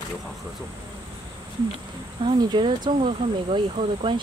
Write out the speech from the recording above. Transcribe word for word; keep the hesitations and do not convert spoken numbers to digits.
友好合作。嗯，然后你觉得中国和美国以后的关系？